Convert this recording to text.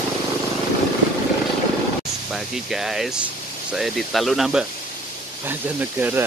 Pagi guys, saya di Talunamba, Banjarnegara.